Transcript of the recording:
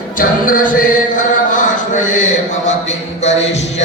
चन्द्रशेखरमाश्रये मम किं करिष्यति।